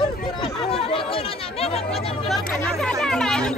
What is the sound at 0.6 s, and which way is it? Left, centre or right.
Chatter, left.